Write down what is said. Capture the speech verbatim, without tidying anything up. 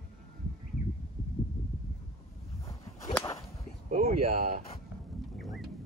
Booyah.